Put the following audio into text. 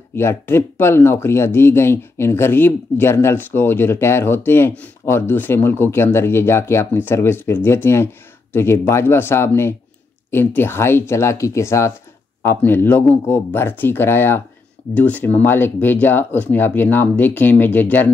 या ट्रिपल नौकरियां दी गई इन गरीब जर्नल्स को जो रिटायर होते हैं और दूसरे मुल्कों के अंदर ये जाके अपनी सर्विस फिर देते हैं। तो ये बाजवा साहब ने इंतहाई चालाकी के साथ अपने लोगों को भर्ती कराया, दूसरे ममालिक भेजा। उसमें आप ये नाम देखें, मेजर।